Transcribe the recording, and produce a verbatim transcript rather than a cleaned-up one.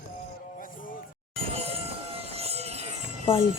Paul.